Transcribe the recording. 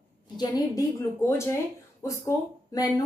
यानी D glucose है उसको।